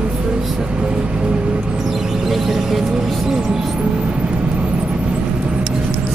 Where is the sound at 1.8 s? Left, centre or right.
Centre.